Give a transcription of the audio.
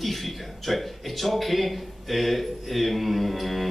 Cioè è ciò che